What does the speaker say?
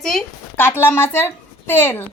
কাতলা মাছের তেল।